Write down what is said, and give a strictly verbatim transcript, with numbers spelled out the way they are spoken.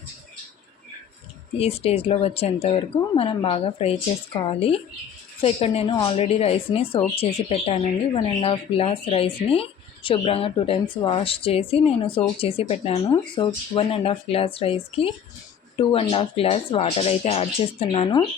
ఈ స్టేజ్లో వచ్చేంత వరకు మనం బాగా ఫ్రై చేసుకోవాలి. సో ఇక్కడ నేను ఆల్రెడీ రైస్ని సోక్ చేసి పెట్టానండి. One and half glass రైస్ని శుభ్రంగా two times wash చేసి నేను సోక్ చేసి పెట్టాను. So one and half glass రైస్కి two and half glass water అయితే యాడ్ చేస్తున్నాను.